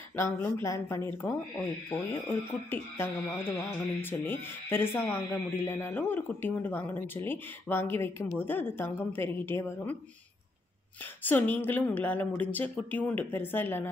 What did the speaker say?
நாங்களும் பிளான் பண்ணியிருக்கோம், போய் ஒரு குட்டி தங்கமாவது வாங்கணும்னு சொல்லி. பெருசாக வாங்க முடியலனாலும் ஒரு குட்டி உண்டு வாங்கணும்னு சொல்லி வாங்கி வைக்கும்போது அது தங்கம் பெருகிட்டே வரும். ஸோ நீங்களும் உங்களால் முடிஞ்ச குட்டியூண்டு, பெருசாக இல்லைனா.